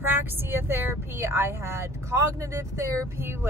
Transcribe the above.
Apraxia therapy, I had cognitive therapy.